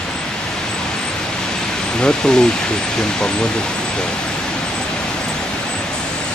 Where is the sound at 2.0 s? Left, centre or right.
Centre.